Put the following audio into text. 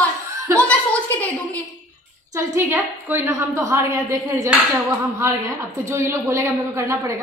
वो मैं सोच के दे दूंगी। चल ठीक है, कोई ना, हम तो हार गए, देखने रिजल्ट क्या हुआ, हम हार गए। अब तो जो ये लोग बोलेगा मेरे को करना पड़ेगा।